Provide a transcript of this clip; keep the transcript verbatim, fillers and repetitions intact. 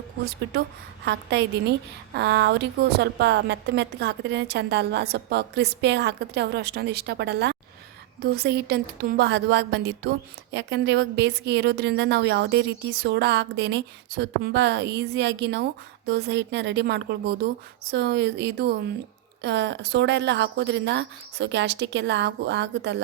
ಕೂರಿಸ್ಬಿಟ್ಟು ಹಾಕ್ತಾಯಿದ್ದೀನಿ. ಅವರಿಗೂ ಸ್ವಲ್ಪ ಮೆತ್ತ ಮೆತ್ತಗೆ ಹಾಕಿದ್ರೇ ಚೆಂದ ಅಲ್ವಾ, ಸ್ವಲ್ಪ ಕ್ರಿಸ್ಪಿಯಾಗಿ ಹಾಕಿದ್ರೆ ಅವರು ಅಷ್ಟೊಂದು ಇಷ್ಟಪಡಲ್ಲ. ದೋಸೆ ಹಿಟ್ಟಂತೂ ತುಂಬ ಹದವಾಗಿ ಬಂದಿತ್ತು. ಯಾಕಂದರೆ ಇವಾಗ ಬೇಸಿಗೆ ಇರೋದ್ರಿಂದ ನಾವು ಯಾವುದೇ ರೀತಿ ಸೋಡಾ ಹಾಕ್ದೇನೆ ಸೊ ತುಂಬ ಈಸಿಯಾಗಿ ನಾವು ದೋಸೆ ಹಿಟ್ಟನ್ನ ರೆಡಿ ಮಾಡ್ಕೊಳ್ಬೋದು. ಸೊ ಇದು ಸೋಡಾ ಎಲ್ಲ ಹಾಕೋದ್ರಿಂದ ಸೊ ಗ್ಯಾಸ್ಟ್ರಿಕ್ ಎಲ್ಲ ಆಗು ಆಗುತ್ತಲ್ಲ.